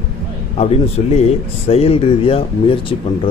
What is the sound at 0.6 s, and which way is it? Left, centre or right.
Speech, left.